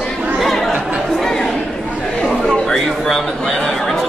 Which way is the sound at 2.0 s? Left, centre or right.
Centre.